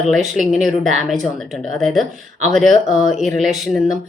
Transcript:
റിലേഷനിൽ ഇങ്ങനെ ഒരു ഡാമേജ് വന്നിട്ടുണ്ട്. അതായത് അവർ ഈ റിലേഷനിൽ നിന്നും.